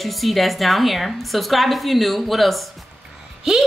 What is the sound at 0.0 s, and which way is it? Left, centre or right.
A woman's voice, centre.